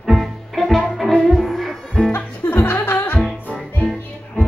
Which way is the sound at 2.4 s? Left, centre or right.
Left.